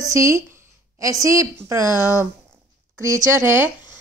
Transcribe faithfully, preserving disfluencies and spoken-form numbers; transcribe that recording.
सी ऐसी क्रिएचर है।